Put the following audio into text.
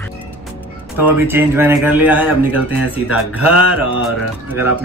तो अभी चेंज मैंने कर लिया है, अब निकलते हैं सीधा घर। और अगर आपने